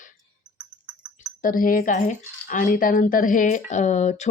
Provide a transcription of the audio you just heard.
तर हे एक आहे. आणि त्यानंतर हे.